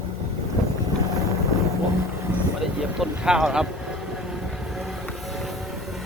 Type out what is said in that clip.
โอ้ ไม่ได้เหยียบต้นข้าวนะครับ